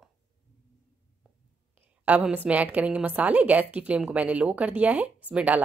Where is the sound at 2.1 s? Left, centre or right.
Right.